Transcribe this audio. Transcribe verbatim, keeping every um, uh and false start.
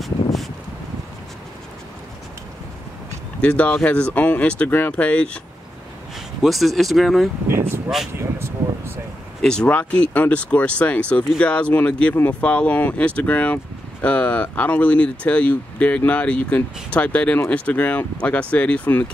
This dog has his own Instagram page. What's his Instagram name? It's Rocky underscore Saint. It's Rocky underscore Saint. So if you guys want to give him a follow on Instagram, uh, I don't really need to tell you Derrick Nnadi. You can type that in on Instagram. Like I said, he's from the